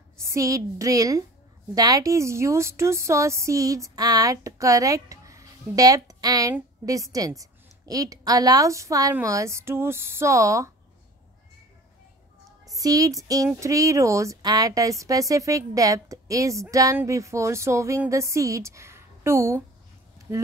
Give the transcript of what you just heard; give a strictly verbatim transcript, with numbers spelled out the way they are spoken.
Seed drill that is used to sow seeds at correct depth and distance. It allows farmers to sow seeds in three rows at a specific depth is done before sowing the seeds to.